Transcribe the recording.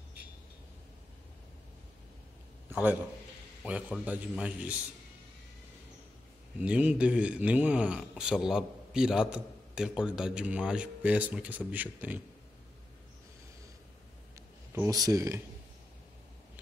Galera, olha a qualidade de imagem disso. Nenhuma celular pirata tem a qualidade de imagem péssima que essa bicha tem. Pra você ver.